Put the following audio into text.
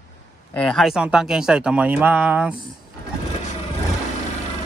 廃村探検したいと思います。